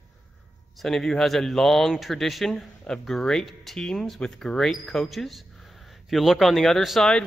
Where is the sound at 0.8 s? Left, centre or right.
Centre.